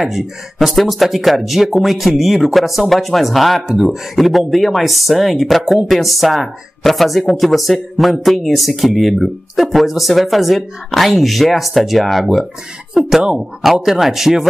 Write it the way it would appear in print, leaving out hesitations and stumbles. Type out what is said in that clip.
Nós temos taquicardia como equilíbrio, o coração bate mais rápido, ele bombeia mais sangue para compensar, para fazer com que você mantenha esse equilíbrio. Depois você vai fazer a ingesta de água. Então, a alternativa